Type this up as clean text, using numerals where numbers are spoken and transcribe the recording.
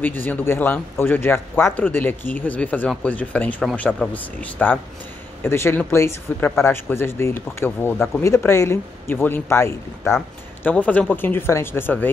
Videozinho do Guerlain. Hoje é o dia 4 dele aqui. Resolvi fazer uma coisa diferente pra mostrar pra vocês, tá? Eu deixei ele no place, fui preparar as coisas dele, porque eu vou dar comida pra ele e vou limpar ele, tá? Então eu vou fazer um pouquinho diferente dessa vez.